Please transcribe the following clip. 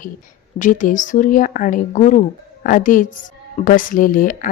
जिथे सूर्य आणि गुरु आधीच बसलेले.